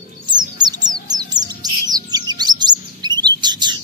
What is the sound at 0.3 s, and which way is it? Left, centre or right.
Bird, centre.